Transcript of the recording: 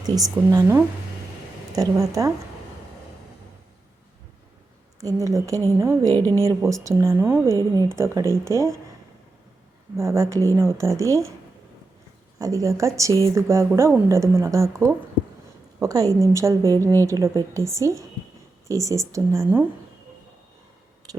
తీసుకున్నాను. తర్వాత ఇందులోకి నేను వేడి నీరు పోస్తున్నాను. వేడి నీటితో కడిగితే బాగా క్లీన్ అవుతుంది. అదిగాక చేదుగా కూడా ఉండదు మునగాకు. ఒక 5 నిమిషాలు వేడి నీటిలో పెట్టేసి తీసేస్తున్నాను.